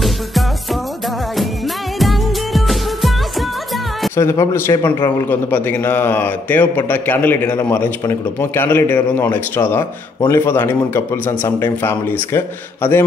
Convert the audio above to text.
So இந்த பப்பில் stay பண்ணுறவங்களுக்கு வந்து பார்த்திங்கன்னா தேவைப்பட்டால் கேண்டில் டின்னர் நம்ம அரேஞ்ச் பண்ணி கொடுப்போம். கேண்டில் டின்னர் வந்து ஆன் எக்ஸ்ட்ரா தான், only for the honeymoon couples and sometime ஃபேமிலிஸ்க்கு. அதே.